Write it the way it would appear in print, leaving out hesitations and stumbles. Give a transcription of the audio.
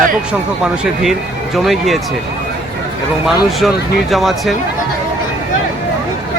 ব্যাপক সংখ্যক মানুষের ভিড় জমে গিয়েছে এবং মানুষজন ভিড় জমাচ্ছেন।